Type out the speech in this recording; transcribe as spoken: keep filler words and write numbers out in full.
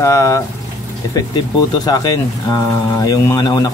Uh, effective po to sa akin. Uh, yung mga nauna.